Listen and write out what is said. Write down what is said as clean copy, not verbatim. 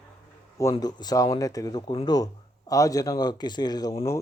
ಒಂದು ಸಾವನ್ನೇ ತೆಗೆದುಕೊಂಡು ಆ ಜನಾಂಗಕ್ಕೆ ಸೇರಿದವನು.